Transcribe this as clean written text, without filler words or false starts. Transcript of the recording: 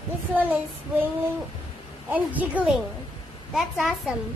This one is swinging and jiggling. That's awesome.